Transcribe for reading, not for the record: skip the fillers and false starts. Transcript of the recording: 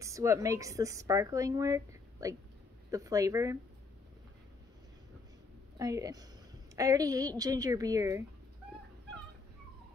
What makes the sparkling work, like the flavor. I already hate ginger beer.